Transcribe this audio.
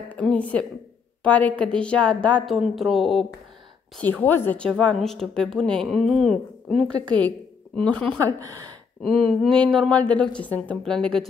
Mi se pare că deja a dat-o într-o psihoză, ceva, nu știu, pe bune, nu cred că e normal. Nu e normal deloc ce se întâmplă în legătură.